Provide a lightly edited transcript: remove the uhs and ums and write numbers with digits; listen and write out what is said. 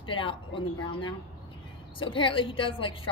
Spit out on the ground now. So apparently he does like strawberries.